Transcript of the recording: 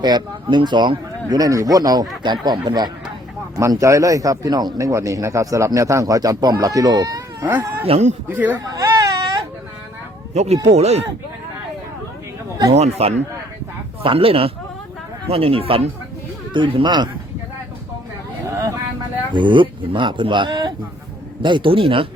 812 อยู่ในนี่วนเอาอาจารย์ป้อมเพิ่นว่า มั่นใจเลยครับพี่น้องในงวดนี้นะครับสำหรับแนวทางของอาจารย์ป้อมหลักกิโล ฮะ หยัง นี่สิเลย ยกนิ้วโป้เลย นอนฝัน ฝันเลยนะนอนอยู่นี่ฝัน ตื่นขึ้นมาเฮิบขึ้นมาเพิ่นว่า ได้ตัวนี้นะ